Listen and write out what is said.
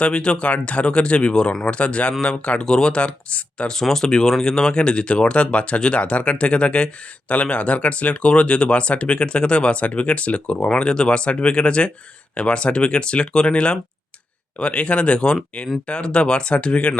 প্রস্তাবিত কার্ড ধারকের যে বিবরণ, অর্থাৎ যার নাম কার্ড করবো তার তার সমস্ত বিবরণ কিন্তু আমাকে এখানে দিতে হবে। অর্থাৎ বাচ্চার যদি আধার কার্ড থেকে থাকে, তাহলে আমি আধার কার্ড সিলেক্ট করবো। যদি বার্থ সার্টিফিকেট থেকে থাকে, birth certificate select করবো। আমার যেহেতু বার্থ সার্টিফিকেট আছে, আমি birth certificate select করে নিলাম। এবার এখানে দেখুন, enter the birth certificate.